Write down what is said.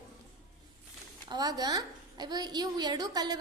ಅವಾಗ ಇವು ಎರಡೂ ಕಲ್ಲುಗಳು.